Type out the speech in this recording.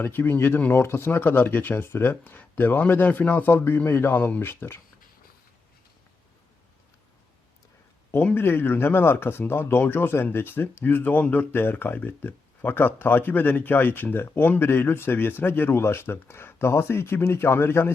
2007'nin ortasına kadar geçen süre devam eden finansal büyüme ile anılmıştır. 11 Eylül'ün hemen arkasından Dow Jones Endeksi %14 değer kaybetti. Fakat takip eden 2 ay içinde 11 Eylül seviyesine geri ulaştı. Dahası 2002 Amerikan